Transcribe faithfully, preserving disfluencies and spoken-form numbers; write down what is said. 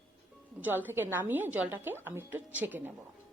জল থেকে নামিয়ে জলটাকে আমি একটু ছেঁকে নেব।